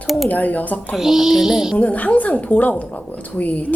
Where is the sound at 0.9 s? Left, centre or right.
Centre.